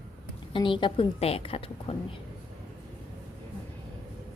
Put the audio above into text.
อันนี้ก็เพิ่งแตกค่ะทุกคนเนี่ย